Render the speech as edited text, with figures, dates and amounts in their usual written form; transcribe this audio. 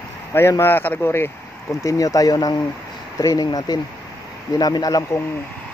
Ngayon mga karagori, continue tayo ng training natin. Hindi namin alam kung